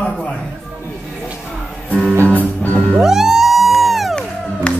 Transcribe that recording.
Paraguai.